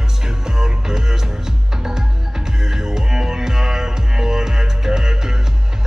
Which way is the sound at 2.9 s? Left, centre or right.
Centre.